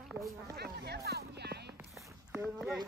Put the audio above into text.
Gì?